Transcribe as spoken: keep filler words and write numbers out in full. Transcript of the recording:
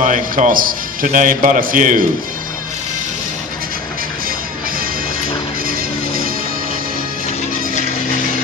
Costs, to name but a few.